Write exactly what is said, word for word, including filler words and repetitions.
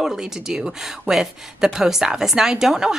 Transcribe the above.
Totally to do with the post office. Now, I don't know